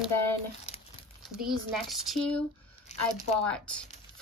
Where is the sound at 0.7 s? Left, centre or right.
Left.